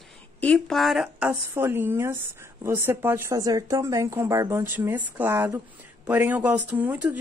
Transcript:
E para as folhinhas, você pode fazer também com barbante mesclado, porém eu gosto muito de